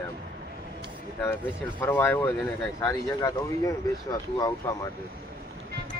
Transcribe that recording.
એ તમે સ્પેશિયલ ફરવા આવ્યો હોય તો એને કાંઈ સારી જગ્યા તો હોવી જોઈએ ને બેસવા, સુવા, ઉઠવા માટે.